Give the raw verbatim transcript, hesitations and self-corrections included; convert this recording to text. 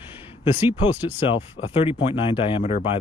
The seat post itself, a thirty point nine diameter by